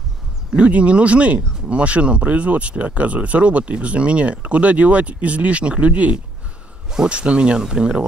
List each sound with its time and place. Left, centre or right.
0.6 s speech: right
7.5 s speech: right